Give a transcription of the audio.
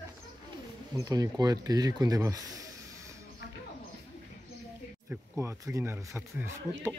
本当にこうやって入り組んでます。で、ここは次なる撮影スポット。